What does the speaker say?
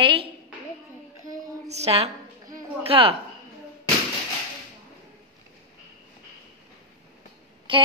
S K.